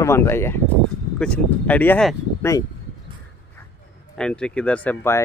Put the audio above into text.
बन रही है, कुछ आइडिया है नहीं? एंट्री किधर से, बाय।